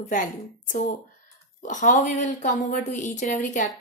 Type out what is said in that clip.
value. So how we will come over to each and every character?